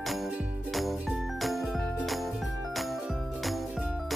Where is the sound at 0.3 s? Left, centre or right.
Centre.